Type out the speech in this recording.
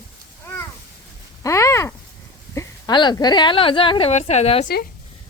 હા, હાલો ઘરે હાલો, જો આગળ વરસાદ આવશે.